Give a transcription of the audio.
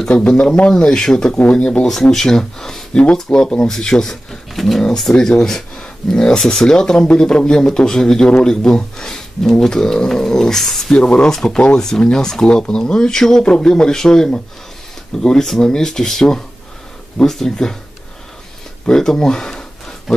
Как бы нормально, еще такого не было случая. И вот с клапаном сейчас встретилась. С осциллятором были проблемы, тоже видеоролик был. Вот с первый раз попалась у меня с клапаном. Ну ничего, проблема решаема. Как говорится, на месте все быстренько. Поэтому.